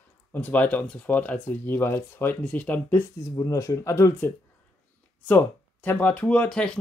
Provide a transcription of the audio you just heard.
Und so weiter und so fort. Also jeweils häuten die sich dann, bis diese wunderschönen adult sind. So, temperaturtechnisch.